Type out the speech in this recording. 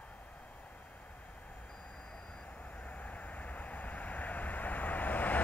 (no speech)